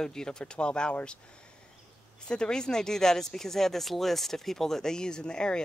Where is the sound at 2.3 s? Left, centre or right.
Centre.